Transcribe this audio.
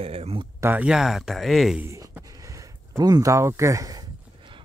Mutta jäätä ei. Lunta oikein.